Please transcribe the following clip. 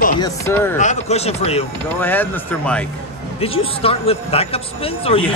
Yes, sir. I have a question for you. Go ahead, Mr. Mike. Did you start with backup spins or you